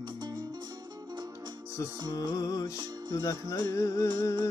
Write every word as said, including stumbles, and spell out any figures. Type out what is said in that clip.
Susmuş dudakları.